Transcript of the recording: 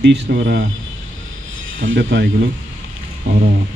ಜಗದೀಶ್ರವರ ತಂದೆ ತಾಯಿಗಳು ಅವರ.